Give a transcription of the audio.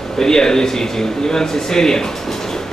பெரிய அறுவை சிகிச்சைகள், ஈவன் சிசேரியன்.